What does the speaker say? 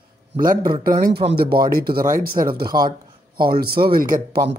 Blood returning from the body to the right side of the heart also will get pumped.